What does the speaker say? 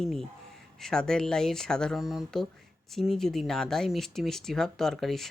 চিনি। স্বাদের লাইয়ের সাধারণত চিনি যদি না দেয়, মিষ্টি মিষ্টি ভাব তরকারির।